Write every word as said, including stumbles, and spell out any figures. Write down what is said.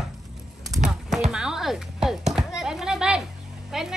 បេនមកអឺអឺបេនមកនេះបេនបេន។